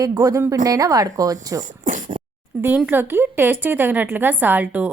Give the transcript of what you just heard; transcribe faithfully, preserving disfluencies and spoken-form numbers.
గోధుమ పిండి అయినా వాడుకోవచ్చు. దీంట్లోకి టేస్ట్కి తగినట్లుగా సాల్టు.